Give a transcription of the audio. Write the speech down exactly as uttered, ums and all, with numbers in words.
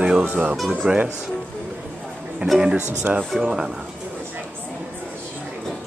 Sells uh, bluegrass in Anderson, South Carolina.